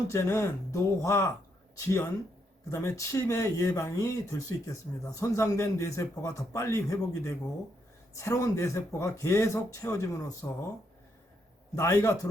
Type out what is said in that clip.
번째는 노화 지연, 그 다음에 치매 예방이 될 수 있겠습니다. 손상된 뇌세포가 더 빨리 회복이 되고 새로운 뇌세포가 계속 채워짐으로써 나이가